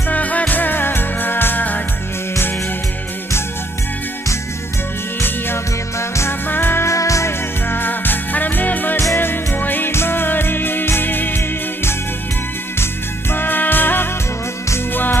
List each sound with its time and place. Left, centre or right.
0.1 s music: left
5.9 s music: left
6.5 s music: left
6.9 s music: left
7.7 s music: left
13.3 s music: left